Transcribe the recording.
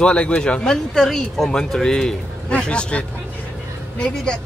What language? Menteri. Oh, Menteri. Menteri Street. Maybe that.